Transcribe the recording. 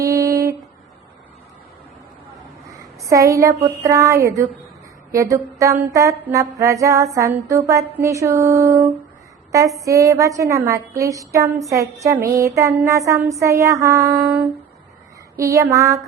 శైలపుత్రా యదుక్తం తత్ న ప్రజా సంతు పత్నిషు తస్యే వచనమక్లిష్టం సత్యమేతన్న సంశయః. ఇయమా.